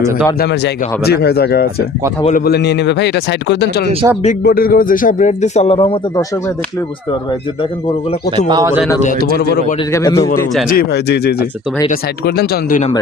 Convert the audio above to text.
আচ্ছা, দরদামের জায়গা হবে না? জি ভাই, জায়গা আছে। কথা বলে বলে নিয়ে নেবে ভাই। এটা সাইড করে দেন, চলেন। যেসব বিগ বডির গরু যেসব রেট দিচ্ছে আল্লাহর রহমতে দর্শক ভাই দেখলেই বুঝতে পারবে ভাই। যে দেখেন গরুগুলো কত বড় বড় পাওয়া যায় না তো, এত বড় বড় বডির গাভী মিলতেই চায় না। জি ভাই, জি জি জি। আচ্ছা, তো ভাই এটা সাইড করে দেন, চলেন 2 নাম্বার।